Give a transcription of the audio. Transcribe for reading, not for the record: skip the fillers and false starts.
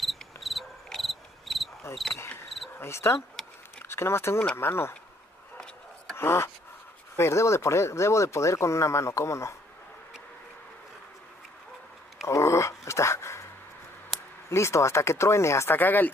Ahí está. Es que nada más tengo una mano. A ver, debo de poder con una mano, ¿cómo no? Oh, ahí está. Listo, hasta que truene, hasta que haga el...